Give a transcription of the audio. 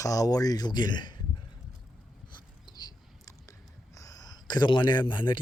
4월 6일 그동안에 마늘이.